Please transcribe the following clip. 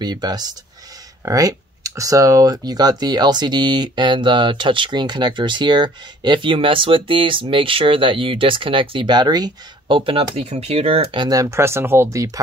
Be best. All right, so you got the LCD and the touchscreen connectors here. If you mess with these, make sure that you disconnect the battery, open up the computer, and then press and hold the